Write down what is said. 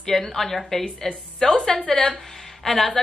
Skin on your face is so sensitive, and as